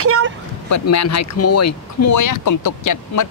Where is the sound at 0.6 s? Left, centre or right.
Left.